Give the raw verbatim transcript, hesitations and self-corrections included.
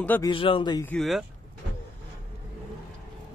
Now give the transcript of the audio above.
Бер жағында екеуі, иә.